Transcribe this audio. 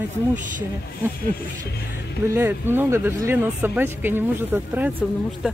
Тьмущая. Гуляет много, даже Лена с собачкой не может отправиться, потому что